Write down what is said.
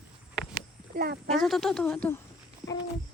Wala pa. Ito, to, to, to, ito. Ano?